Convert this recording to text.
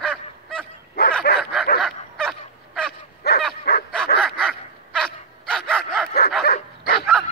(no speech)